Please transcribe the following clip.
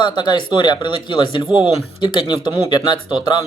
Така історія прилетіла зі Львову. Кілька днів тому, 15 травня.